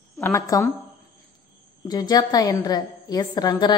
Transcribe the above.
வணக்கம். சுஜாதா என்ற எஸ்.